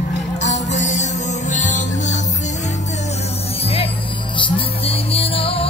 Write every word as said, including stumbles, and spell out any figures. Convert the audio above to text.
I wear around my finger. There's nothing at all.